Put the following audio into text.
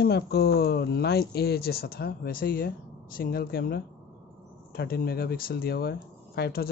आपको 9A जैसा था वैसे ही है, single camera 13 megapixel दिया हुआ है, 5000।